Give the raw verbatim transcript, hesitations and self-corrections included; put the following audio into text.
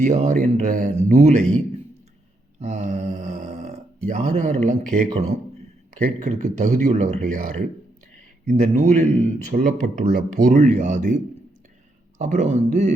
யார் என்ற நூலை யார் யாரெல்லாம் கேட்கணும், கேட்கறதுக்கு தகுதியுள்ளவர்கள் யார், இந்த நூலில் சொல்லப்பட்டுள்ள பொருள் யாது, அப்புறம் வந்து.